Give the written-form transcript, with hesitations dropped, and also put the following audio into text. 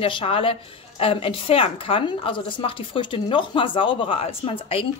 Der Schale entfernen kann. Also das macht die Früchte noch mal sauberer, als man es eigentlich.